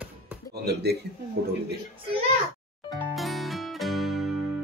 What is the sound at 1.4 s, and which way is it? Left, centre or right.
Speech, right.